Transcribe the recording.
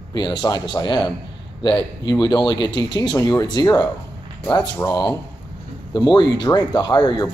Being a scientist I am, that you would only get DTs when you were at zero. That's wrong. The more you drink, the higher your